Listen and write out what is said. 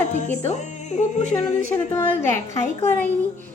থেকে তো গোপু সোনাদের সাথে তোমাদের দেখাই করাইনি।